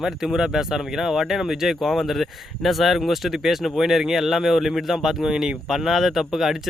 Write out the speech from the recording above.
மாதிரி திமிரா பேச ஆரம்பிக்கிறான். உடனே நம்ம விஜய் கோவம் வந்துடுது. என்ன சார் உங்கள் இஷ்டத்துக்கு பேசினு போயினே இருக்கீங்க, எல்லாமே ஒரு லிமிட் தான் பார்த்துக்கோங்க, நீ பண்ணாத தப்புக்கு அடிச்சு.